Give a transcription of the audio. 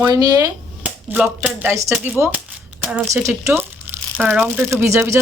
নিয়ে ব্লকটার ডাইসটা দিব, কারণ হচ্ছে এটা একটু রংটা একটু ভিজা ভিজা।